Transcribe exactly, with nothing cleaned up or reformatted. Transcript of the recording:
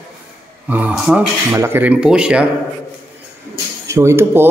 Aha, malaki rin po siya. So ito po.